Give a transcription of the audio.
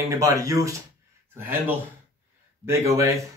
The body used to handle bigger weight.